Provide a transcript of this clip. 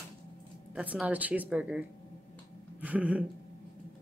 That's not a cheeseburger.